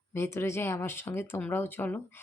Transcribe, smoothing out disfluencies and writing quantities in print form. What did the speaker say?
ভেতরে যাই, আমার সঙ্গে তোমরাও চলো।